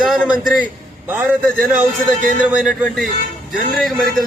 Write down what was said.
ప్రధానమంత్రి భారత జన ఔషధ కేంద్రమైనటువంటి జనరిక్ మెడికల్.